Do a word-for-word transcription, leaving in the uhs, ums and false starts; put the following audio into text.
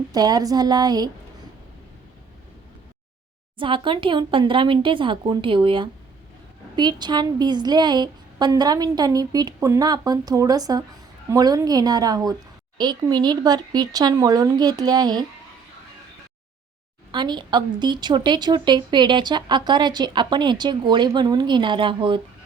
तयार झाला आहे. झाकण ठेवून पंधरा मिनिटे झाकून ठेवूया. पीठ छान भिजले आहे. पंधरा मिनिटांनी पीठ पुन्हा आपण थोडंसं मळून घेणार आहोत. एक मिनिटभर पीठ छान मळून घेतले आहे आणि अगदी छोटे छोटे पेढ्याच्या आकाराचे आपण याचे गोळे बनवून घेणार आहोत.